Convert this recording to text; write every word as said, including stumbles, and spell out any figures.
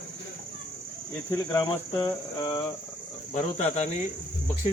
येथील ग्रामस्थ अ, भरवतात आणि बक्षीस.